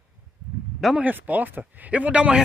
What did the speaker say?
Dá uma resposta. Eu vou dar uma